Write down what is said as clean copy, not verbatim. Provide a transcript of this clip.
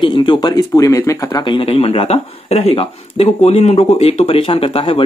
इनके ऊपर इस पूरे मैच में खतरा कहीं ना कहीं मंडराता रहेगा। देखो कोलिन मुनरो को एक तो परेशान करता है।